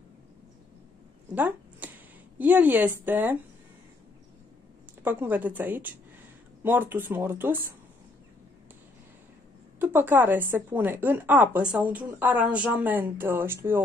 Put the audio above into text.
Da? El este, după cum vedeți aici, mortus mortus, după care se pune în apă sau într-un aranjament, știu eu,